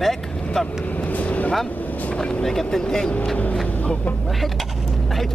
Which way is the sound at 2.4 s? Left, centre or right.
Centre.